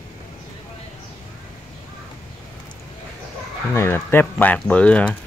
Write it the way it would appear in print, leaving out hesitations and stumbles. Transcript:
Cái này là tép bạc bự hả?